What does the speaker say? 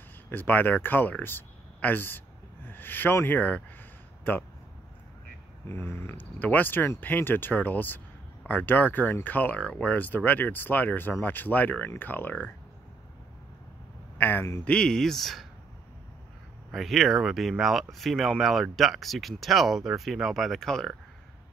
Is by their colors. As shown here, the western painted turtles are darker in color, whereas the red-eared sliders are much lighter in color. And these right here would be female mallard ducks. You can tell they're female by the color.